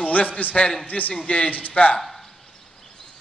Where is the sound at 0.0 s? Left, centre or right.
Left.